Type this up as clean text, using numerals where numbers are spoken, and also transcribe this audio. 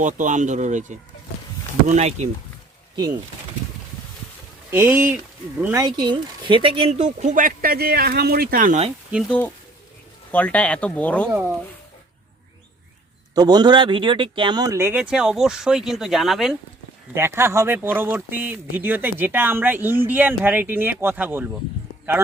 কত আম ধরে রয়েছে। ব্রুনাই কিং, এই ব্রুনাই কিং খেতে কিন্তু খুব একটা যে আহামরি তা নয়, কিন্তু ফলটা এত বড়। তো বন্ধুরা, ভিডিওটি কেমন লেগেছে অবশ্যই কিন্তু জানাবেন। দেখা হবে পরবর্তী ভিডিওতে, যেটা আমরা ইন্ডিয়ান ভ্যারাইটি নিয়ে কথা বলবো। কারণ।